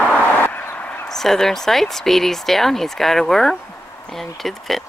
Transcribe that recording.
Southern side, Speedy's down. He's got a worm and to the fence.